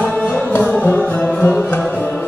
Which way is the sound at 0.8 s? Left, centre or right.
Centre.